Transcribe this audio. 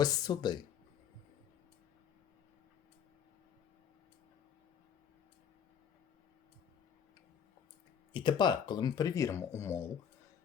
Ось сюди. І тепер, коли ми перевіримо умову,